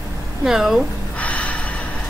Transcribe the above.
No.